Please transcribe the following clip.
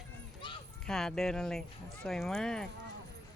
ค่ะเดินอะไรค่ะ สวยมาก